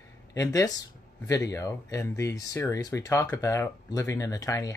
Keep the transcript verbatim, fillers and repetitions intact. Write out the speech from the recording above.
In this video, in the series, we talk about living in a tiny